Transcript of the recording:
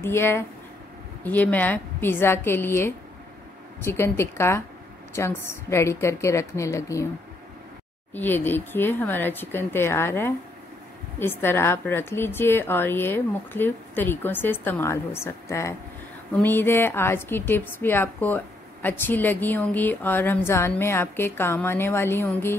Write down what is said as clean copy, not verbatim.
दिया है। ये मैं पिज़्ज़ा के लिए chicken tikka chunks ready करके रखने लगी हूँ। ये देखिए हमारा चिकन तैयार है। इस तरह आप रख लीजिए और ये मुख्तलिफ़ तरीक़ों से इस्तेमाल हो सकता है। उम्मीद है आज की टिप्स भी आपको अच्छी लगी होंगी और रमज़ान में आपके काम आने वाली होंगी।